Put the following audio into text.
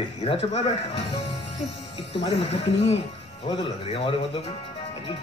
हीरा छुपा बैठा। तुम्हारे मतलब की नहीं है। वो तो लग रही है हमारे मतलब की।